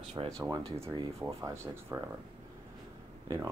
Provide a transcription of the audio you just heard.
right? So 1, 2, 3, 4, 5, 6, forever. You know,